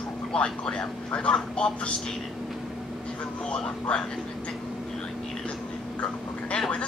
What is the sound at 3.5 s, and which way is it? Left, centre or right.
Speech, left.